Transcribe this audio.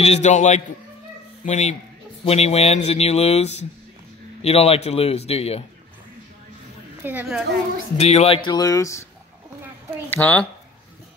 You just don't like when he wins and you lose? You don't like to lose, do you? Do you like to lose? Huh?